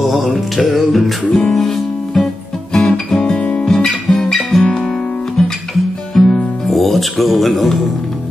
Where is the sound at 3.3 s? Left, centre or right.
Left.